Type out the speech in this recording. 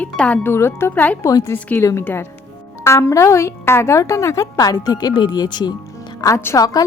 তার দূরত্ব প্রায় 35 কিলোমিটার। আমরা ওই 11টা নাগাদ বাড়ি থেকে বেরিয়েছি। আজ সকালে।